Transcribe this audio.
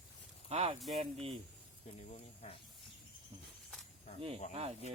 ฮากเดินดี ตัวนี้ว่ามีหาก นี่ฮากเดิน